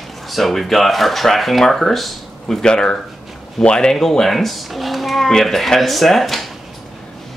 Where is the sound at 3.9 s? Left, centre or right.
Centre.